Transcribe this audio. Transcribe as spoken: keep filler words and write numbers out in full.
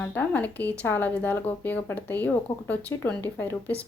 మనకి చాలా విధాలుగా ఉపయోగపడతాయి. ఒక్కొక్కటి వచ్చి twenty five rupees.